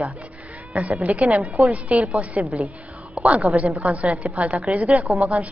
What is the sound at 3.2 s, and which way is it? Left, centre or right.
A woman's voice, right.